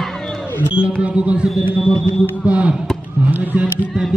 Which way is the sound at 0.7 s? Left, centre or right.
Right.